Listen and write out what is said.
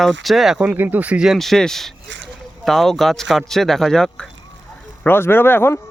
হচ্ছে এখন কিন্তু সিজন শেষ, তাও গাছ কাটছে, দেখা যাক রস বেরোবে এখন।